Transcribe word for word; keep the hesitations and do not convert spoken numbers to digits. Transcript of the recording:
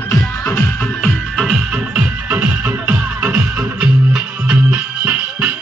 (no speech)